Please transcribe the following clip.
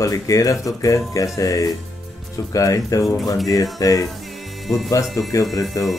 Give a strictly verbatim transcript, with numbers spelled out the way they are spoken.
Kerav tuke, kese šukar interview mande, but basto ke opre.